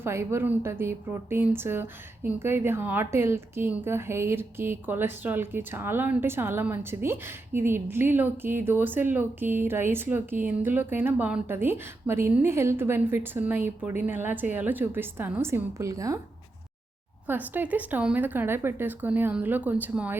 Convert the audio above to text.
Fibre ఉంటుంది, proteins, ఇంకా ఇది హార్ట్ హెల్త్కి, ఇంకా హెయిర్కి, కొలెస్ట్రాల్కి చాలా అంటే చాలా మంచిది. ఇది ఇడ్లీలోకి, దోశల్లోకి, రైస్లోకి ఎందులోకైనా బాగుంటుంది. మరి ఇన్ని హెల్త్ బెనిఫిట్స్ ఉన్న ఈ పొడిని ఎలా చేయాలో చూపిస్తాను సింపుల్గా. ఫస్ట్ అయితే స్టవ్ మీద కడాయి పెట్టేసుకొని అందులో కొంచెం ఆయిల్.